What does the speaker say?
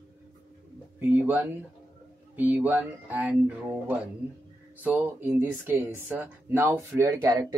V1, P1 and rho 1. So in this case, now fluid character.